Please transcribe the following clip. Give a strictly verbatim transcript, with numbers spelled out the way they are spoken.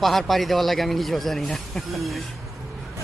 পাহাড় পাড়ি দেওয়ার লাগে আমি নিজেও জানি না।